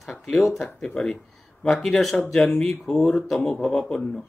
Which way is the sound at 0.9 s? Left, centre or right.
Centre.